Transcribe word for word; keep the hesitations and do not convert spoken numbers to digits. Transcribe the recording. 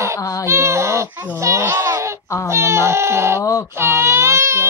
Aa, yok yok. Ağlamak yok, ağlamak yok.